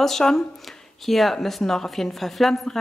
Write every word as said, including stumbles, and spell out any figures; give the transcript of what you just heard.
Schon. Hier müssen noch auf jeden Fall Pflanzen rein.